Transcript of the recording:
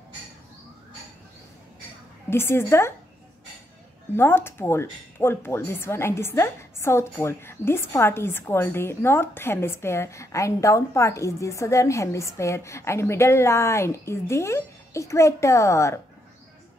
This is the North Pole, this one, and this is the South Pole. This part is called the North Hemisphere and down part is the Southern Hemisphere and middle line is the equator.